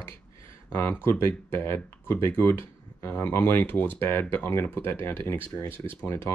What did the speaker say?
Could be bad, could be good. I'm leaning towards bad, but I'm going to put that down to inexperience at this point in time.